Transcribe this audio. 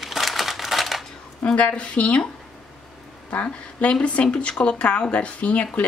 Um garfinho, tá? Lembre sempre de colocar o garfinho, a colher.